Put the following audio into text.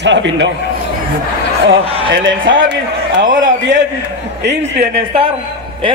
INSABI, no. Oh, el INSABI, ahora bien, IMSS Bienestar.